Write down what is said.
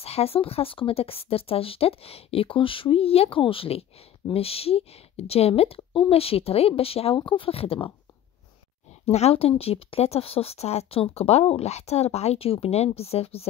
حاسم خاصكم هذاك الصدر تاع الجداد يكون شوية congelé، ماشي جامد وماشي طري، باش يعاونكم في الخدمة. نعاود نجيب 3 فصوص تاع الثوم كبار ولا حتى 4، يجيو بنان بزاف بزاف.